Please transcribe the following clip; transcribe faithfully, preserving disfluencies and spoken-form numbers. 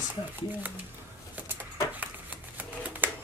Stuff, yeah.